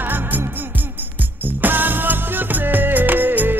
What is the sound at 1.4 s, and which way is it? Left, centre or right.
Music, right.